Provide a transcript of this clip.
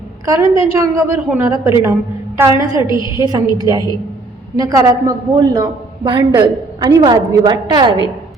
कारण त्यांच्या अंगावर होणारा परिणाम टाळण्यासाठी हे सांगितले आहे. नकारात्मक बोलणं, भांडण आणि वादविवाद टाळावेत.